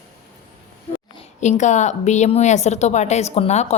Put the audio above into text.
ఇంకా బియ్యము ఎసరుతో పాటు వేసుకున్నా.